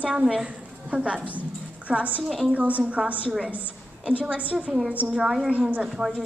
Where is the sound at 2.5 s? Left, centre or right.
Right.